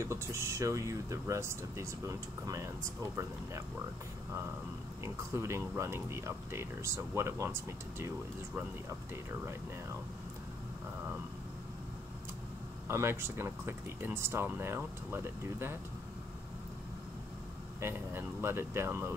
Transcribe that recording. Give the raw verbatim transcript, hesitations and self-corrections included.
Able to show you the rest of these Ubuntu commands over the network, um, including running the updater. So what it wants me to do is run the updater right now. Um, I'm actually gonna click the install now to let it do that and let it download.